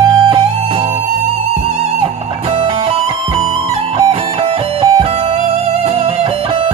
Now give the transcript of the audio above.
(no speech)